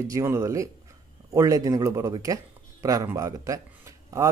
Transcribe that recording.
ಜೀವನದಲ್ಲಿ ಒಳ್ಳೆಯ ದಿನಗಳು ಬರೋದಕ್ಕೆ ಪ್ರಾರಂಭ ಆಗುತ್ತೆ.